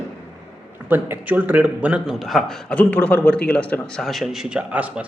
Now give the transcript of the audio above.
पण actual trade बनत नव्हता. हा अजून थोडंफार वरती गेला असतं ना 680च्या आसपास.